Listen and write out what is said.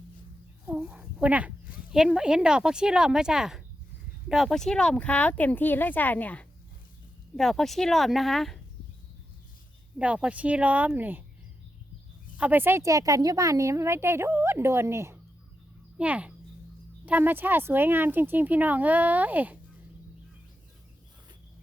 โอ้คุณน่ะ เห็นดอกผักชีล้อมไหมจ้า ดอกผักชีล้อมขาวเต็มที่เลยจ้าเนี่ย ดอกผักชีล้อมนะคะ ดอกผักชีล้อมนี่ เอาไปใส่แจกันอยู่บ้านนี่มันไว้ได้โดนโดนนี่ เนี่ย ธรรมชาติสวยงามจริง ๆ พี่น้องเอ้ย